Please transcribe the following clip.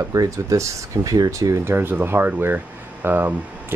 Upgrades with this computer too in terms of the hardware.